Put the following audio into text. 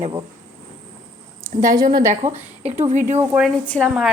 নেব। তাই জন্য দেখো একটু ভিডিও করে নিচ্ছিলাম। আর।